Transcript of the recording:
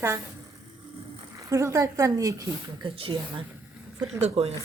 Sen fırıldaktan niye keyfin kaçıyor hemen? Fırıldak oynasın.